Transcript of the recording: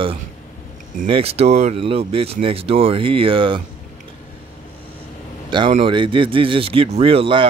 Next door, the little bitch next door, he, I don't know, they just get real loud.